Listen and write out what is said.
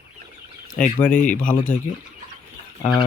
একবারেই ভালো থাকে। আর।